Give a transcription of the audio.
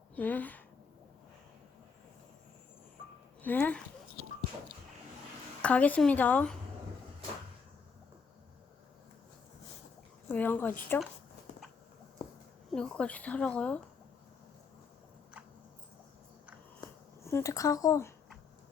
네. 네. 가겠습니다. 왜 안 가지죠? 이거까지 살아가요? 선택하고.